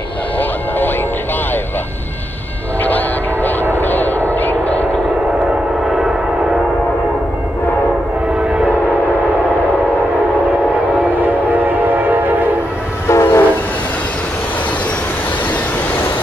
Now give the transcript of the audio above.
1.5. Track 1, no defects.